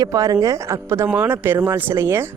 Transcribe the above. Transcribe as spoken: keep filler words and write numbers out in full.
பாருங்க, அற்புதமான பெருமாள் சிலையை.